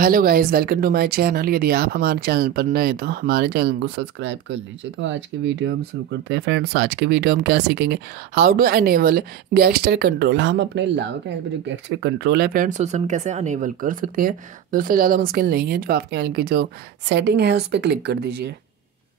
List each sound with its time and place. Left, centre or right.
0.0 s speech: right